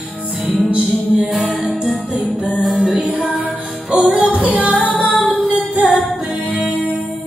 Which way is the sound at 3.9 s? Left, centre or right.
Right.